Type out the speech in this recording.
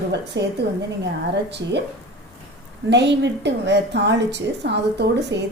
சேர்த்து வந்து நீங்கள் அரைச்சி நெய் விட்டு தாளித்து சாதத்தோடு சேர்த்து.